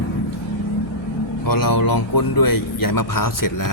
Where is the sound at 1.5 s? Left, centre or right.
Left.